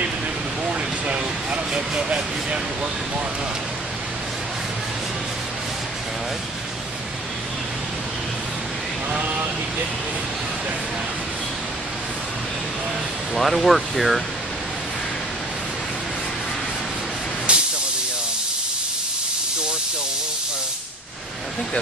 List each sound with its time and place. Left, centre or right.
0.7 s a sound: right
1.7 s speech: right
9.2 s speech: right
13.3 s speech: centre
17.5 s hiss: right